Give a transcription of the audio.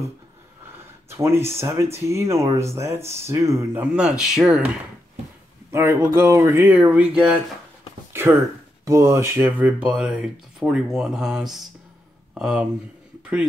2017, or is that soon? I'm not sure. All right, we'll go over here. We got Kurt Busch, everybody. 41 Haas. Pretty